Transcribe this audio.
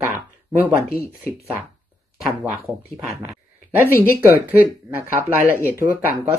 กล่าวเมื่อวันที่ 13 ธันวาคมที่ผ่านมา และสิ่งที่เกิดขึ้นนะครับ รายละเอียดธุรกรรมก็